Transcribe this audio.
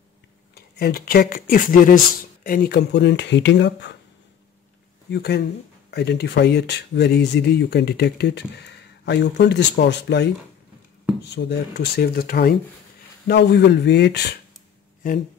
and check if there is any component heating up. You can identify it very easily, you can detect it. I opened this power supply so that to save the time. Now we will wait and